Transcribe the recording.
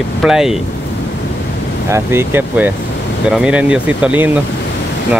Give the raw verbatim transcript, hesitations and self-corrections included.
Play. Así que pues, pero miren, Diosito lindo, nos